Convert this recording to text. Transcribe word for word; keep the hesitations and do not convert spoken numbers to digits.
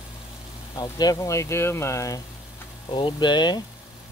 I'll definitely do my Old Bay.